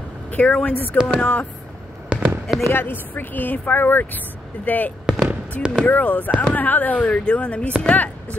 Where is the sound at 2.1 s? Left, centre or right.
Centre.